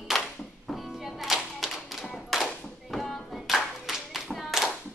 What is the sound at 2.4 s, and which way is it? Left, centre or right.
Clapping, centre.